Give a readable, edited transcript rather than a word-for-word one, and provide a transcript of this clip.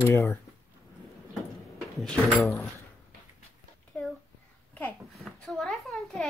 We are. We sure are. Two. Okay, so what I've learned today.